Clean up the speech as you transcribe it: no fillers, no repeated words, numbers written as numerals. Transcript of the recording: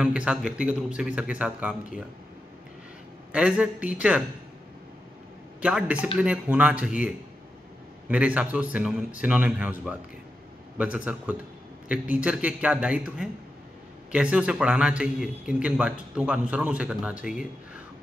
उनके साथ व्यक्तिगत रूप से भी सर के साथ काम किया। As a teacher क्या डिसिप्लिन एक होना चाहिए, मेरे हिसाब से वो सिनोनिम है उस बात के। बंसल सर खुद एक टीचर के क्या दायित्व हैं, कैसे उसे पढ़ाना चाहिए, किन किन बातों का अनुसरण उसे करना चाहिए।